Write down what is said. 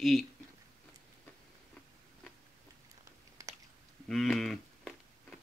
Eat. Mmm.